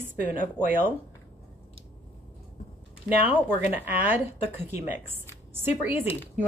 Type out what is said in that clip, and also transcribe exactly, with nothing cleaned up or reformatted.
Teaspoon of oil. Now we're gonna add the cookie mix. Super easy. You